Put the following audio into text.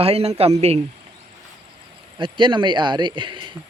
Bahay ng kambing. At yan ang may-ari.